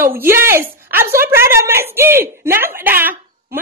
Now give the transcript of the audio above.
Yes, I'm so proud of my skin. Na faɗa.